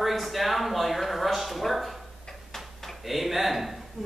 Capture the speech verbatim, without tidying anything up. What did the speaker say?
Breaks down while you're in a rush to work? Amen.